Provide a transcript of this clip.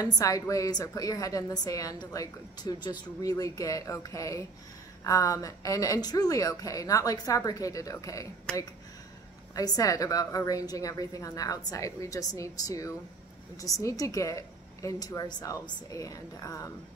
Sideways or put your head in the sand, like to just really get okay. And truly okay, not like fabricated okay. Like I said about arranging everything on the outside, we just need to get into ourselves and